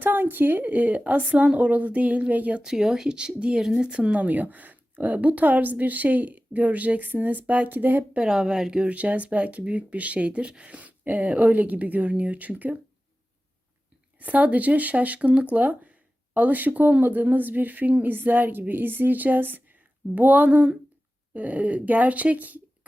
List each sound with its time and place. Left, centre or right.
0.0 s speech: right
2.6 s speech: centre; by 8.0 s right
8.3 s speech: centre
8.9 s speech: right
14.2 s speech: right